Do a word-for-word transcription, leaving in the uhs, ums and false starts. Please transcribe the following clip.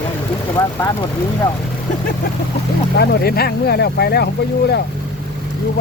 แต่ว่าป้าหนวดนี้แล้ว ปลาหนวดเห็นทางเมื่อแล้วไปแล้วผมไปอยู่แล้ว อยู่